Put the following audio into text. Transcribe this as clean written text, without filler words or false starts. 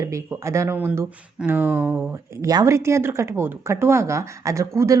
ಇರಬೇಕು. ಅದನ್ನು ಒಂದು ಯಾವ ರೀತಿಯಾದರೂ ಕಟ್ಬೋದು. ಕಟ್ಟುವಾಗ ಅದರ ಕೂದಲು.